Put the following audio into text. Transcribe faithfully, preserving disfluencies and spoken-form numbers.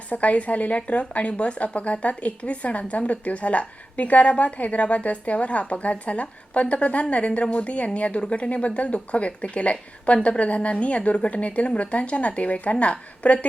सकाळी झालेल्या ट्रक आणि बस अपघातात एकवीस जणांचा मृत्यू झाला. विकाराबाद हैदराबाद रस्त्यावर हा अपघात झाला. पंतप्रधान नरेंद्र मोदी यांनी या दुर्घटनेबद्दल दुःख व्यक्त केलंय. पंतप्रधानांनी या दुर्घटनेतील मृतांच्या नातेवाईकांना प्रत्येकी.